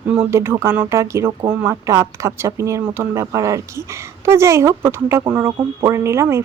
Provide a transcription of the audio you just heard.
মধ্যে ঢোকানোটা কীরকম একটা আধ খাপচাপিনের মতন ব্যাপার আর কি। তো যাই হোক, প্রথমটা কোনো রকম পরে নিলাম। এই।